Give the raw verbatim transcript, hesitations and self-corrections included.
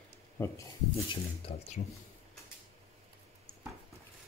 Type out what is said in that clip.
Ok, non c'è nient'altro.